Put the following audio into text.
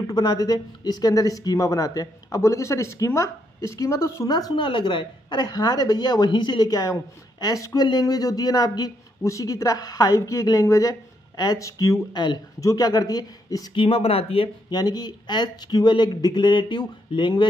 बनाते थे, इसके अंदर स्कीमा बनाते हैं। अब बोलेंगे sir schema, schema तो सुना सुना लग रहा है। अरे हाँ रे भैया, वहीं से लेके आया हूँ। SQL language होती है ना आपकी, उसी की तरह हाइव की एक लैंग्वेज है HQL, जो क्या करती है, स्कीमा बनाती है। यानी कि HQL एक डिक्लेरेटिव लैंग्वेज।